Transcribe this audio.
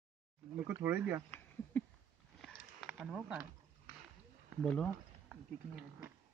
मेरे को थोड़ा ही दिया। अनुभव कहाँ है? बोलो।